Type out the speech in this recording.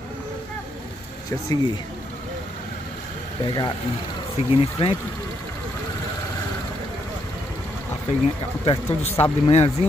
Deixa eu seguir. Pegar e seguir em frente. A feirinha acontece todo sábado de manhãzinha.